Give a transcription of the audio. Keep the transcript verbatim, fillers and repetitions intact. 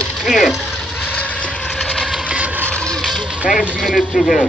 Clear. Five minutes to go.